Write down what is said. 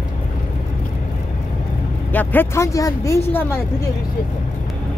야, 배 탄 지 한 4시간 만에 드디어 일수했어.